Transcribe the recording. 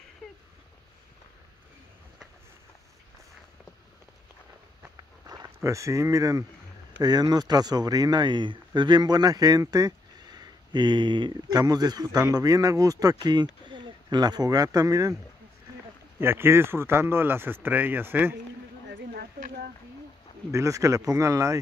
Pues sí, miren, ella es nuestra sobrina y es bien buena gente. Y estamos disfrutando bien a gusto aquí en la fogata, miren. Y aquí disfrutando de las estrellas, ¿eh? Diles que le pongan like.